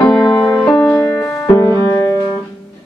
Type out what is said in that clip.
(no speech)